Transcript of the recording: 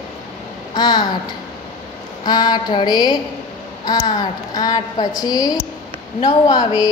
8, 8 અડે 8, 8 પછી 9 આવે.